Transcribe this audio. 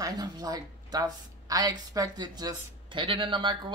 Kind of like that's, I expected just put it in the microwave.